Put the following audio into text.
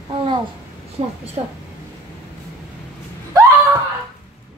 I don't know. Come on, let's go. Ah!